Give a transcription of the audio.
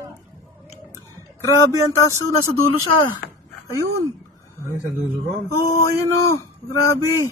Grabe, ang taas oh. Nasa dulo siya. Ayun. Ano sa dulo ron? Oo, oh, ayun oh. Grabe.